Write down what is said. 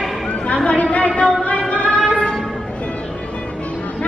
頑張りたいと思います。